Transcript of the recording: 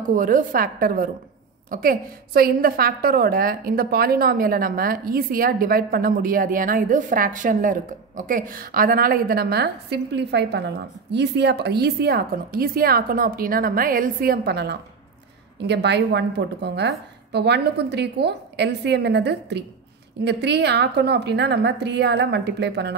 ஒரு ஃபேக்டர் வரும். Okay, so இந்த ஃபேக்டரோட இந்த பாலினாமியலை நம்ம ஈஸியாக டிவைட் பண்ண முடியாது, ஏன்னா இது ஃப்ராக்ஷனில் இருக்குது. ஓகே, அதனால் இதை நம்ம சிம்பிளிஃபை பண்ணலாம். ஈஸியாக ஆக்கணும். ஈஸியாக ஆக்கணும் அப்படின்னா நம்ம எல்சிஎம் பண்ணலாம். இங்கே பை 1 போட்டுக்கோங்க. இப்போ 1க்கும் 3க்கும் எல்சிஎம் என்னது? 3. இங்கே 3 ஆக்கணும் அப்படின்னா நம்ம 3ஆல் மல்டிப்ளை பண்ணணும்.